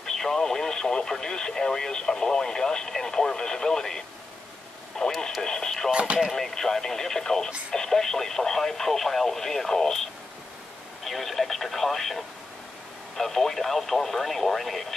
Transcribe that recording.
Strong winds will produce areas of blowing dust and poor visibility. Winds this strong can make driving difficult, especially for high-profile vehicles. Use extra caution. Avoid outdoor burning or any